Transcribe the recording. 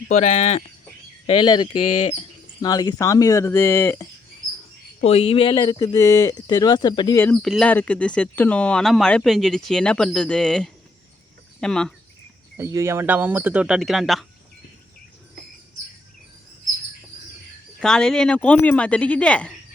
போகிறேன், வேலை இருக்குது. நாளைக்கு சாமி வருது, போய் வேலை இருக்குது. தெருவாசப்படி வெறும் பில்லாக இருக்குது, செத்தணும். ஆனால் மழை பெஞ்சிடுச்சு, என்ன பண்ணுறது? ஏம்மா ஐயோ எவன்டா அவன் முத்த தொட்டு அடிக்கிறான்டா. காலையில் என்ன கோமியம்மா தெளிக்குதே?